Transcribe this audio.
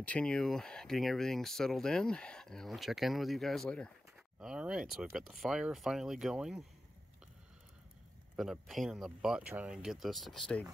Continue getting everything settled in, and we'll check in with you guys later. All right, so we've got the fire finally going. Been a pain in the butt trying to get this to stay